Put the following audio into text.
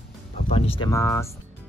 パンパンにしてます。